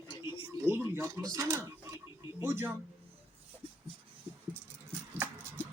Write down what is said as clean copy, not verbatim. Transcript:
Oğlum yapmasana. Hocam.